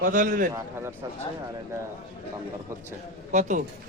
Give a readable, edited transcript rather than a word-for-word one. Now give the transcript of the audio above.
কত হলে দেবেন? 8,000 চাচ্ছে, আর এটা দাম দর হচ্ছে। কত?